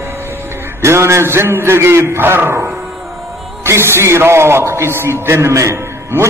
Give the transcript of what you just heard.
जिन्होंने जिंदगी भर किसी रात किसी दिन में।